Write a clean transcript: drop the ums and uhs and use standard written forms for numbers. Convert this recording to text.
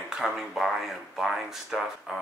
Coming by and buying stuff.